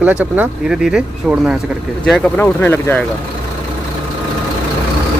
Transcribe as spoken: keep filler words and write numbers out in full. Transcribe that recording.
Clutch अपना धीरे धीरे छोड़ना है ऐसे करके, जैक अपना उठने लग जाएगा।